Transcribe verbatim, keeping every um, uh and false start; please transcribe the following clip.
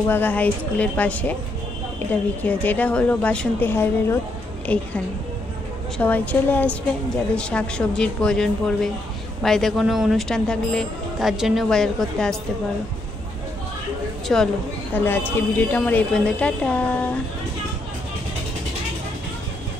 বাগা high স্কুলের পাশে এটা বিক্রি হচ্ছে। এটা হলো বাসন্তী হাইওয়ে রোড। এইখানে সবাই চলে আসবে যাদের শাক সবজির প্রয়োজন পড়বে, বাড়িতে কোনো অনুষ্ঠান থাকলে তার জন্য বাজার করতে আসতে পারো। চলো তাহলে আজকে ভিডিওটা আমার এই পর্যন্ত, টাটা।